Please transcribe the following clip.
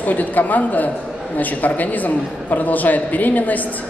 Ходит команда, значит, организм продолжает беременность.